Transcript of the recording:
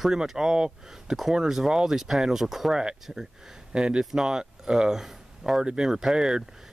Pretty much all the corners of all these panels are cracked, and if not already been repaired.